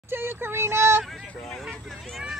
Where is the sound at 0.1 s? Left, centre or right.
Right.